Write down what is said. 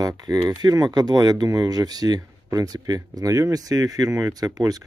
Так, фірма К2, я думаю, вже всі, в принципі, знайомі з цією фірмою. Це польська.